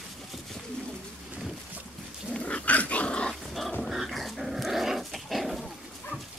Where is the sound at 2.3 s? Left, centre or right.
Left.